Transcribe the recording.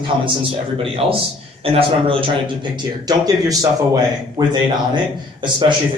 Common sense to everybody else. And that's what I'm really trying to depict here. Don't give your stuff away with data on it, especially if